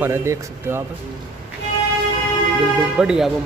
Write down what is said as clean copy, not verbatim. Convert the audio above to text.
पर है, देख सकते हो आप, बिल्कुल बढ़िया। वो।